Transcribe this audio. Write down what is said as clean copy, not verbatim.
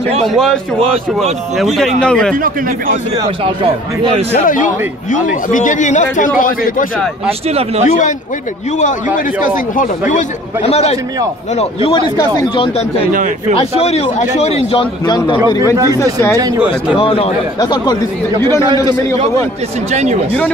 From worse to worse to worse. Yeah, we're getting nowhere. If you're not going to let me answer the question, I'll go. Yes. No, we gave you enough time to answer the question. You still haven't answered. You went, wait, you were discussing. Hold on. Am I right? Me off. No, you were discussing John 10:30. I showed you in John 10:30 when Jesus said, no, that's not called this. You don't even know the meaning of the word. Disingenuous. You don't.